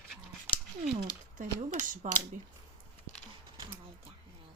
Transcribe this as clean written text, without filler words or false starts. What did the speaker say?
Ну, ти любиш Барбі? Давай вдягнемо.